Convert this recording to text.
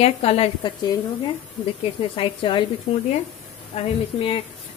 Colour इसका change हो गया, देखिए इसने साइड से ऑयल भी छोड़ दिया। अब हम इसमें